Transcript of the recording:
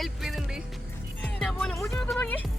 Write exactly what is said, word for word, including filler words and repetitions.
Help ചെയ്തിട്ടുണ്ട്. എന്റെ മോനെ, മുജീബ് നോക്കി.